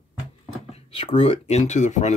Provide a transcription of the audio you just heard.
Screw it into the front